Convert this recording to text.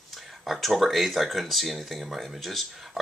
October 8th, I couldn't see anything in my images.